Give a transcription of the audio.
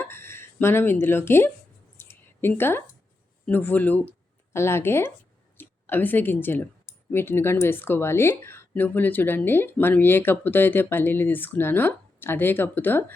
మనం ఇందులోకి ఇంకా నువ్వులు అలాగే అవిసె గింజలు వీటిని కానీ వేసుకోవాలి. నువ్వులు చూడండి, మనం ఏ కప్పుతో అయితే పల్లీలు తీసుకున్నానో అదే కప్పుతో.